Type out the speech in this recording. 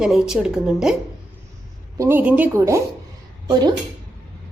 ഞാൻ ഒഴിച്ചു കൊടുക്കുന്നുണ്ട്. പിന്നെ ഇതിന്റെ കൂടെ ഒരു